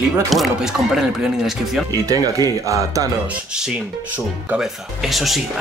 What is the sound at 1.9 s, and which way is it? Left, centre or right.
Speech, right.